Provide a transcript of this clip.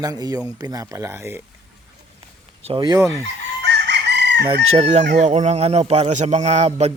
Ng iyong pinapalahi. So yun, nag-share lang ho ako ng ano para sa mga.